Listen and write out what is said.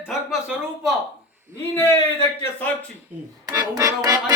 ಧರ್ಮ ಸ್ವರೂಪ, ನೀನೇ ಇದಕ್ಕೆ ಸಾಕ್ಷಿ. ಕೌರವ.